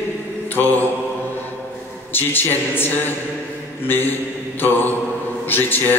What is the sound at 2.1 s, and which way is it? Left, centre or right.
A man's voice, left.